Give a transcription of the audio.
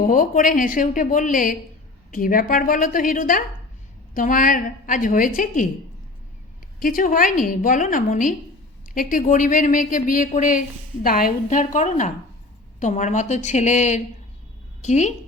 হো করে হেসে উঠে বললে, কি ব্যাপার বলো তো হিরুদা, তোমার আজ হয়েছে কি? কিছু হয়নি, বলো না মণি। একটি গরিবের মেয়েকে বিয়ে করে দায় উদ্ধার করো না, তোমার মতো ছেলের। কি?